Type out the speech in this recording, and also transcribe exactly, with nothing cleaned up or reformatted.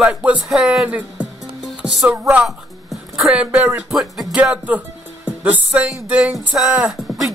Like what's happening? Ciroc, cranberry put together. The same dang time. We